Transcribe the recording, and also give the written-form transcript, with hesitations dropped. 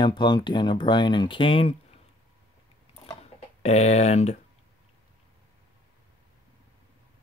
Punk, Daniel Bryan, and Kane. And